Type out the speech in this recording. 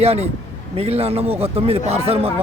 బిర్యానీ మిగిలిన అన్నం ఒక 9 పార్సల్ మాకు.